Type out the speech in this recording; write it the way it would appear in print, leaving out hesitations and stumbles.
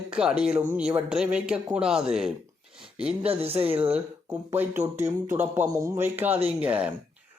அடியிலும் இவற்றை வைக்கக்கூடாது. இந்த திசையில் குப்பை தொட்டியும் துடப்பமும் வைக்காதீங்க.